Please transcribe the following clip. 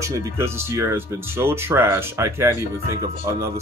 Because this year has been so trash, I can't even think of another